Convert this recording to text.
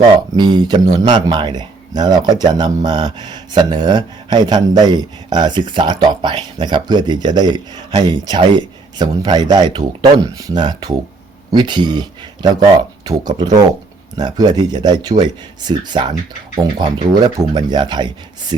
ก็มีจำนวนมากมายเลยนะเราก็จะนำมาเสนอให้ท่านได้ศึกษาต่อไปนะครับ เพื่อที่จะได้ให้ใช้สมุนไพรได้ถูกต้นนะถูกวิธีแล้วก็ถูกกับโรคนะเพื่อที่จะได้ช่วยสืบสานองค์ความรู้และภูมิปัญญาไทย